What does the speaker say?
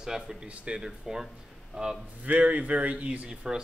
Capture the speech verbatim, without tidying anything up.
F would be standard form. Uh, very, very easy for us.